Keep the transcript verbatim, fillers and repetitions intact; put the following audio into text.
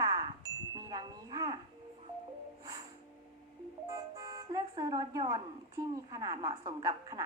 าส มีดังนี้ค่ะ เลือกซื้อรถยนต์ที่มีขนาดเหมาะสมกับขนาด